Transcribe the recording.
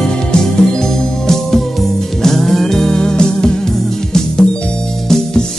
Lara.